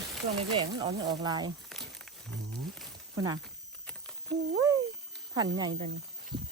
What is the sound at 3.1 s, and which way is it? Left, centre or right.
Speech, centre.